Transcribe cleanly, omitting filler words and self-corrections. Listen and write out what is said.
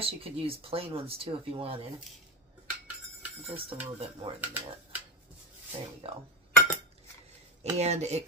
You could use plain ones too if you wanted. Just a little bit more than that. There we go. And it